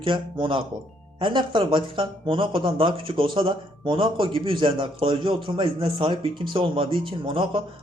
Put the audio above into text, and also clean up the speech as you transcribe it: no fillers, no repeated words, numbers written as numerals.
Ülke Monaco. Her ne kadar Vatikan Monaco'dan daha küçük olsa da Monaco gibi üzerinde kalıcı oturma iznine sahip bir kimse olmadığı için Monaco.